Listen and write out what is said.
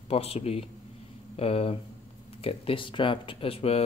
Possibly get this trapped as well.